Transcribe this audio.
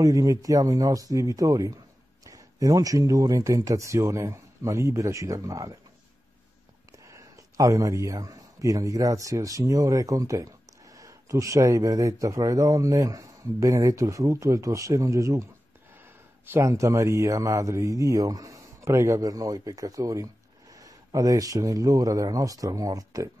Li rimettiamo i nostri debitori, e non ci indurre in tentazione, ma liberaci dal male. Ave Maria, piena di grazia, il Signore è con te. Tu sei benedetta fra le donne, benedetto il frutto del tuo seno, Gesù. Santa Maria, Madre di Dio, prega per noi peccatori, adesso e nell'ora della nostra morte.